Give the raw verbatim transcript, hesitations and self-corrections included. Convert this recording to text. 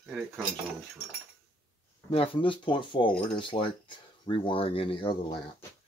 And it comes on through. Now from this point forward, it's like rewiring any other lamp.